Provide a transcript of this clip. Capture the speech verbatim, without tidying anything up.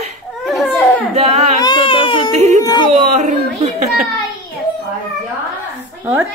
Да, кто-то уже тырит корм. А я? Вот.